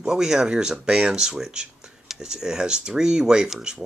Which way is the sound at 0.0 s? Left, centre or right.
Centre.